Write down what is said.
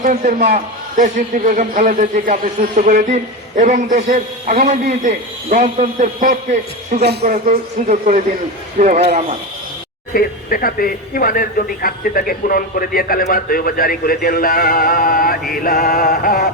গণতন্ত্রের মা দেশনেত্রী বেগম খালেদা জিয়াকে আপনি সুস্থ করে দিন এবং দেশের আগামী দিনে গণতন্ত্রের পথকে সুগম করার সুযোগ করে দিন। প্রিয় ভাইয়ের আমার, দেখাতে ইমানের যদি ঘাটতি তাকে পূরণ করে দিয়ে কালেমা তৈয়বা জারি করে দেন, লা ইলাহা।